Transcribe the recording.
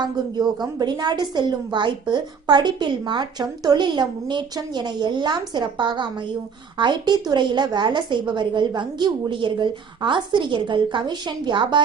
வாங்கும் யோகம், வெளிநாடு செல்லும் வாய்ப்பு, படிப்பில் மாற்றம், தொழில முன்னேற்றம் என எல்லாம் சிறப்பாக அமையும். ஐடி துறையில வேலை செய்பவர்கள், வங்கி ஊழியர்கள், ஆசிரியர்கள், கமிஷன் வியாபார.